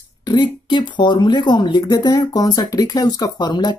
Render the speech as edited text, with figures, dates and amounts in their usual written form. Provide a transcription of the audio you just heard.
Trick के फॉर्मूले को हम लिख देते हैं, कौन सा ट्रिक है उसका फॉर्मूला।